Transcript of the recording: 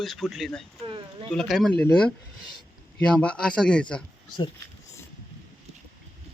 फुटली नाही. तुला काय म्हणलेलं, हे आंबा असा घ्यायचा सर.